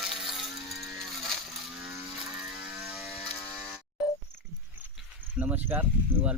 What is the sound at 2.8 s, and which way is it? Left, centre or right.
Mechanisms, centre.